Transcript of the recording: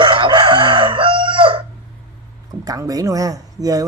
Tạo. Ừ. Cũng cặn biển luôn ha, ghê quá.